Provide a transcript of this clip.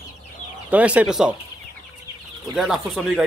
Então é isso aí, pessoal. Puder dar força amigo aí.